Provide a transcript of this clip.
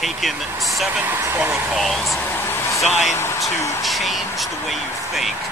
Taken 7 protocols designed to change the way you think.